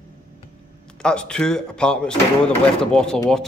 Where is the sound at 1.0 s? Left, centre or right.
Centre.